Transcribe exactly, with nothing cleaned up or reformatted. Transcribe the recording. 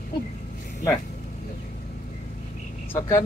അല്ലേ? സർക്കാർ.